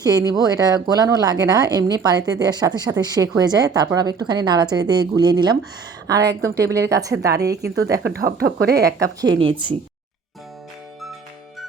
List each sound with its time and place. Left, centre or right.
0.0 s speech: centre
8.0 s speech: right
9.4 s speech: right